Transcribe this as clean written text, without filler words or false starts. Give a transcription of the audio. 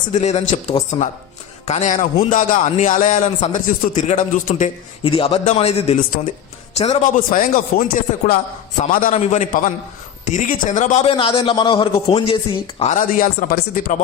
లేదని చెప్తూ వస్తున్నారు. కానీ ఆయన హూందాగా అన్ని ఆలయాలను సందర్శిస్తూ తిరగడం చూస్తుంటే ఇది అబద్ధం అనేది తెలుస్తోంది. చంద్రబాబు స్వయంగా ఫోన్ చేస్తే కూడా సమాధానం ఇవ్వని పవన్ తిరిగి చంద్రబాబే నాదెండ్ల మనోహర్కు ఫోన్ చేసి ఆరా తీయాల్సిన పరిస్థితి.